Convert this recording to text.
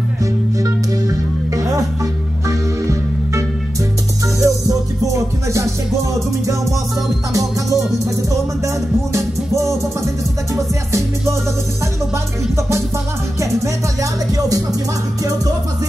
Eu vou que vou, que nós já chegou. Domingão, mó sol e tá mó calor. Mas eu tô mandando pro neto pro vô. Vou fazendo isso daqui, você assimilou. Dando freestyle no baile, então pode falar que é metralhada que eu vim pra afirmar que eu tô fazendo.